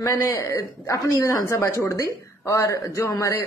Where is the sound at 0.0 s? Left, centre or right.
Left.